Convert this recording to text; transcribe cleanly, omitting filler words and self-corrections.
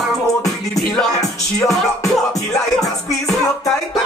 Her mouth with the pillar. She a black cocky light and squeeze me up tight.